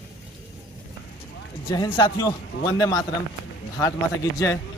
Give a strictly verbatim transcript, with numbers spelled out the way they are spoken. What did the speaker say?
जय हिंद साथियों, वंदे मातरम, भारत माता की जय।